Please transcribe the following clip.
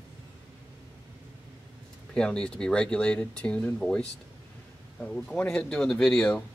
Piano needs to be regulated, tuned, and voiced. We're going ahead and doing the video.